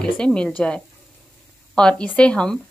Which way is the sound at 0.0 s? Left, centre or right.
Centre.